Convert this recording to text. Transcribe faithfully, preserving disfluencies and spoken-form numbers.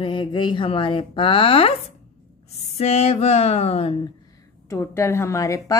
रह गई हमारे पास सेवन। टोटल हमारे पास।